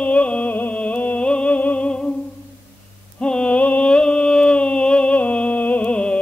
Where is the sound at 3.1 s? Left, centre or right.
Centre.